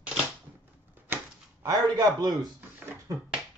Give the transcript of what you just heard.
I already got blues.